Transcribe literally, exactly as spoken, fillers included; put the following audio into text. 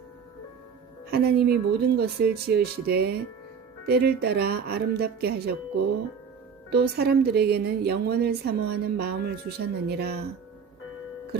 하나님이 모든 것을 지으시되 때를 따라 아름답게 하셨고 또 사람들에게는 영원을 사모하는 마음을 주셨느니라.